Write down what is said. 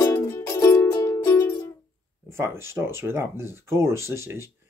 In fact, it starts with that. This is the chorus, this is.